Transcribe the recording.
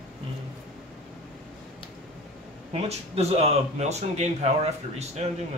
How much does Maelstrom gain power after restanding?